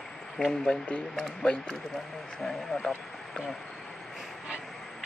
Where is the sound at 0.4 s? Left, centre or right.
Centre.